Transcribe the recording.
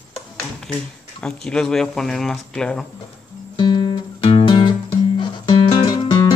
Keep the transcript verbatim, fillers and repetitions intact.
Ok, aquí los voy a poner más claro.